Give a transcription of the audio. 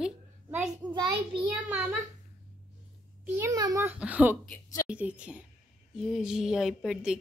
Bye, mama. Mama. Okay, देखें ये जी iPad.